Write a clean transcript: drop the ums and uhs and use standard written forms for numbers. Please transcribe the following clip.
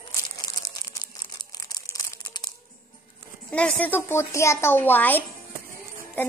Next itu putih atau white. Dan